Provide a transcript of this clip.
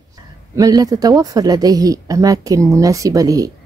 من لا تتوفر لديه أماكن مناسبة.